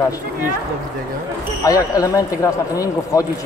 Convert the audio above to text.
Grać niż... A jak elementy grasz na treningu, wchodzić.